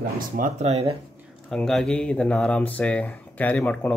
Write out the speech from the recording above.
Grams ಮಾತ್ರ ಇದೆ. ಹಾಗಾಗಿ ಇದನ್ನು ಆರಾಮ್ಸೆ ಕ್ಯಾರಿ ಮಾಡ್ಕೊಂಡು.